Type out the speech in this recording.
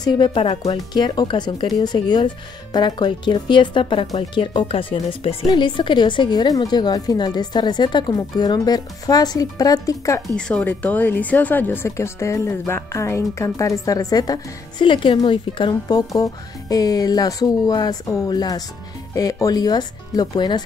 Sirve para cualquier ocasión, queridos seguidores, para cualquier fiesta, para cualquier ocasión especial. Y listo, queridos seguidores, hemos llegado al final de esta receta. Como pudieron ver, fácil, práctica y sobre todo deliciosa. Yo sé que a ustedes les va a encantar esta receta. Si le quieren modificar un poco las uvas o las olivas, lo pueden hacer.